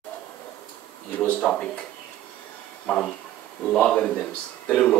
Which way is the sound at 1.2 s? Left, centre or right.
Centre.